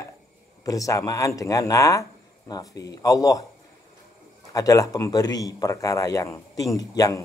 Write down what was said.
Bersamaan dengan nafi. Allah adalah pemberi perkara yang tinggi, yang